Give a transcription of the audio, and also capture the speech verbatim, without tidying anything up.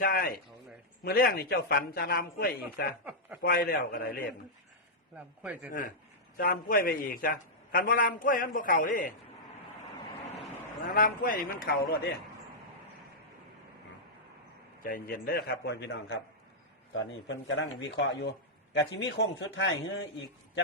ใช่ เอาเลย เมื่อเรื่องนี่เจ้าฝันจะลามกล้วยอีกซะปล่อยแล้วก็ได้เลขนะ ลำค่อยจะ เออจะลามกล้วยไปอีกซะคันบ่ลามกล้วยมันบ่เข่าดิลามกล้วยนี่มันเข่ารถดิใจเย็นเด้อครับพ่อพี่น้องครับ ตอนนี้เพิ่นกำลังวิเคราะห์อยู่กะสิมีโค้งสุดท้ายเฮ้ออีก